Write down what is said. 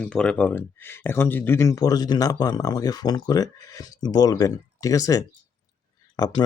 পরে পাবেন। এখন যদি 2 দিন পরে যদি না পান, আমাকে ফোন করে বলবেন, ঠিক আছে? আপনার।